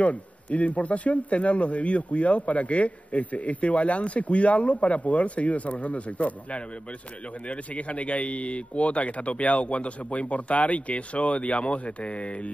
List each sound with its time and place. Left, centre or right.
0.0 s speech: left